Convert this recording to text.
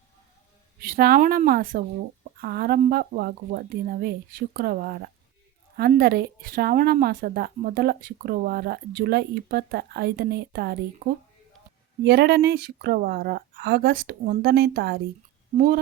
ಶ್ರಾವಣ ಮಾಸವು ಆರಂಭವಾಗುವ ದಿನವೇ ಶುಕ್ರವಾರ. ಅಂದರೆ ಶ್ರಾವಣ ಮಾಸದ ಮೊದಲ ಶುಕ್ರವಾರ ಜುಲೈ 25ನೇ ತಾರೀಕು, ಎರಡನೇ ಶುಕ್ರವಾರ ಆಗಸ್ಟ್ 1ನೇ ತಾರೀಕು.